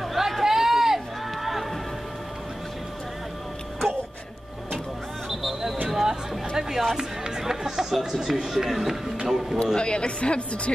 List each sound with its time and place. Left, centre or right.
0.0 s run: centre
5.3 s a sound: centre
5.9 s chatter: centre
7.0 s music: centre
8.1 s speech: centre
9.8 s a woman's voice: left